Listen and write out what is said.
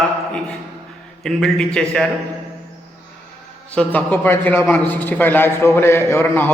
Inbuilt ఇచ్చేసారు. So తక్కువ ప్రైస్లో మనకు 65 ల్యాక్స్ లోపలే ఎవరన్నా.